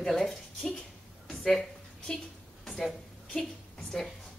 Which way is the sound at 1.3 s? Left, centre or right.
Centre.